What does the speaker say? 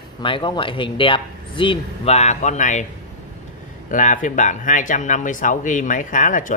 Máy có ngoại hình đẹp, zin và con này là phiên bản 256GB, máy khá là chuẩn.